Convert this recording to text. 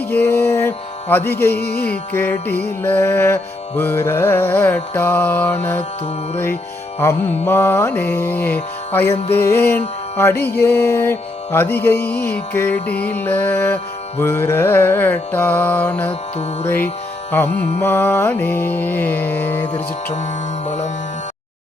அதிகை கெடில வீரட்டான துறை அம்மானே. அயந்தேன் அடியே அதிகை கெடில வீரட்டான துறை அம்மானே. திருச்சிற்றம்பலம்.